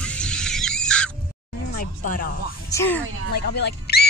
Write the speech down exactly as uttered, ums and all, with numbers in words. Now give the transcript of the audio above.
My butt off. Like, I'll be like.